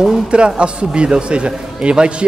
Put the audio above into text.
Contra a subida, ou seja, ele vai te